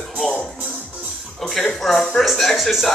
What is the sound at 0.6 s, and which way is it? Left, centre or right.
Music, right.